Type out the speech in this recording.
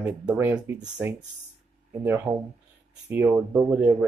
The Rams beat the Saints in their home field, but whatever.